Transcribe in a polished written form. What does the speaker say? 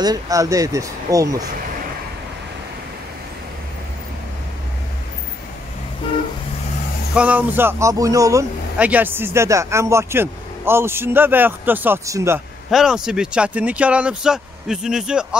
Əldə edir, olunur. Kanalımıza abunə olun. Əgər sizdə də əmlakın alışında və yaxud da satışında hər hansı bir çətinlik yaranıbsa, üzünüzü